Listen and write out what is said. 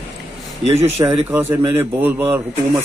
ये जो शहर खास है, मैंने बहुत बार हुकूमत।